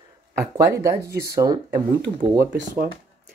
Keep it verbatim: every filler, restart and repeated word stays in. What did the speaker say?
A qualidade de som é muito boa, pessoal.